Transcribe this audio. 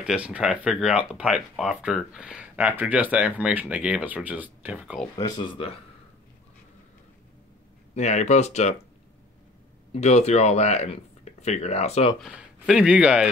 This and try to figure out the pipe after just that information they gave us, which is difficult. This is the, yeah, you're supposed to go through all that and figure it out. So if any of you guys